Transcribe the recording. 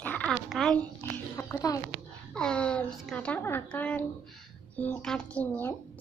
Aku sekarang akan Kartinian.